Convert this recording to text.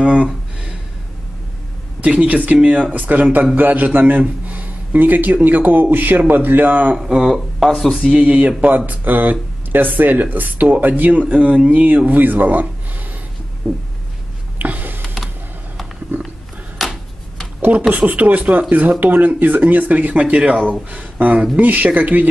Техническими, скажем так, гаджетами никакого ущерба для Asus Eee Pad SL101 не вызвала. Корпус устройства изготовлен из нескольких материалов. Днище, как видим,